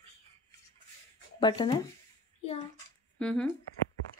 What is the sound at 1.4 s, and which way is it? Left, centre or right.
Speech, centre.